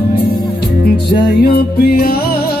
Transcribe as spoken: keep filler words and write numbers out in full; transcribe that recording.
যাইও পিয়া।